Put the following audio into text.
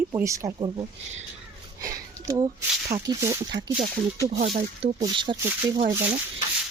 পরিষ্কার করব। তো থাকি যখন একটু ঘর বাড়ি তো পরিষ্কার করতেই হয় বলো।